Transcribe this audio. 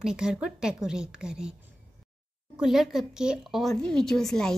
अपने घर को डेकोरेट करें। कुल्हड़ कप के और भी वीडियोस लाई।